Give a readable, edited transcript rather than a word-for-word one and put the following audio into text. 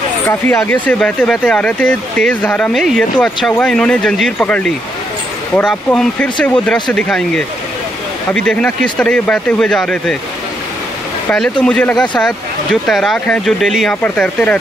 काफ़ी आगे से बहते बहते आ रहे थे तेज़ धारा में। ये तो अच्छा हुआ इन्होंने जंजीर पकड़ ली। और आपको हम फिर से वो दृश्य दिखाएंगे। अभी देखना किस तरह ये बहते हुए जा रहे थे। पहले तो मुझे लगा शायद जो तैराक हैं जो डेली यहाँ पर तैरते रहते।